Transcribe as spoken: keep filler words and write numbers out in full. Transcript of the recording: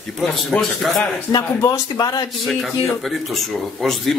Η πρόταση είναι ξεκάθαρη. Να κουμπώσει την μπάρα επειδή. Σε καμία περίπτωση ως Δήμαρχος.